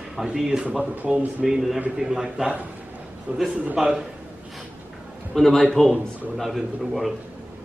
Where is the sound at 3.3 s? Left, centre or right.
Right.